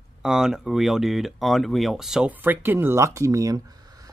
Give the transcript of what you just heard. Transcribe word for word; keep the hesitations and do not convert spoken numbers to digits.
Unreal, dude. Unreal. So freaking lucky, man.